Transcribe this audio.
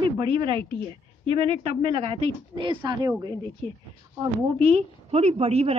बड़ी वैरायटी है। ये मैंने टब में लगाया था, इतने सारे हो गए देखिए, और वो भी थोड़ी बड़ी वैरायटी।